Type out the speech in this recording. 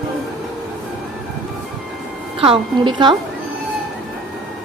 খাও, মুড়ি খাও।